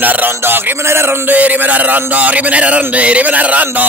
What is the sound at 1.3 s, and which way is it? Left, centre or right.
A man's voice, right.